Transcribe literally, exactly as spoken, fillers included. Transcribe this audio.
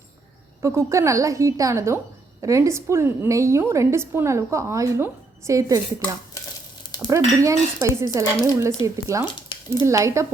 இப்போ குக்கர் நல்லா ஹீட் ஆனதும் ரெண்டு ஸ்பூன் நெய்யும் ரெண்டு ஸ்பூன் அளவுக்கு ஆயிலும் சேர்த்து எடுத்துக்கலாம். அப்புறம் பிரியாணி ஸ்பைசஸ் எல்லாமே உள்ளே சேர்த்துக்கலாம். இது லைட்டாக.